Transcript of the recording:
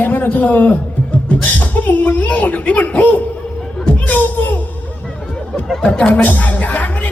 งแล้วนะเธอ ก็มึงมันโง่อย่างที่มันพูด มึงดูกู จัดการมัน ยังไม่ได้